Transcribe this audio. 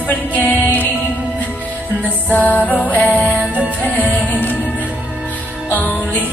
Game, and the sorrow and the pain. Only.